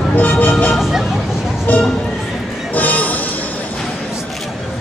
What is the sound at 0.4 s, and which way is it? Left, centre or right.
Speech, left.